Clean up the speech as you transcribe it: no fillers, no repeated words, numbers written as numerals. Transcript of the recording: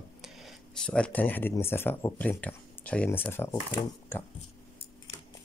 السؤال الثاني، حدد المسافة O prime K. شحال هي المسافة O prime K؟